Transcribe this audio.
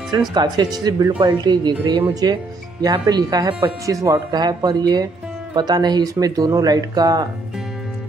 Friends काफ़ी अच्छी सी build quality दिख रही है मुझे। यहाँ पे लिखा है 25 वाट का है, पर ये पता नहीं इसमें दोनों लाइट का।